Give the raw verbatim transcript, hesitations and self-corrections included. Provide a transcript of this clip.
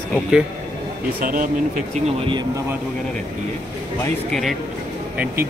Okay. ये सारा manufacturing हमारी अहमदाबाद वगैरह रहती है। बाईस कैरेट एंटीक।